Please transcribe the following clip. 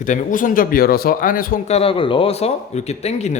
그 다음에 우손잡이 열어서 안에 손가락을 넣어서 이렇게 당기는.